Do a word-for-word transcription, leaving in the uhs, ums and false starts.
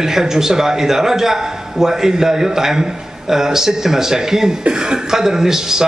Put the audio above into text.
الحج وسبعة إذا رجع، وإلا يطعم ست مساكين قدر نصف.